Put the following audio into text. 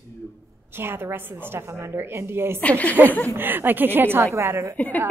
Yeah, the rest of the stuff I'm under NDA, so like I can't talk about it.